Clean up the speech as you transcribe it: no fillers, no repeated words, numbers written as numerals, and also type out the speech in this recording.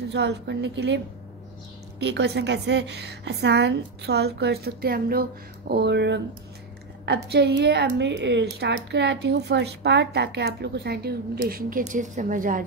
Solve करने के लिए कि क्वेश्चन कैसे आसान सॉल्व कर सकते हैं हम लोग। और अब चलिए, अब मैं स्टार्ट कराती हूँ फर्स्ट पार्ट, ताकि आप लोग को साइंटिफिक नोटेशन की अच्छे से समझ आ जाए।